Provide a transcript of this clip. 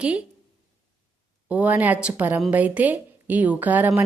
ఓ అనే అచ్చు పరంబైతే ఈ ఉకారం.